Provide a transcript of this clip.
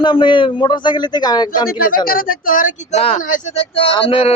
আপনি মোটরসাইকেলেতে গান কিনে চালান। দেখতে পারে কি না। হাইসে দেখতে পারে। আপনার।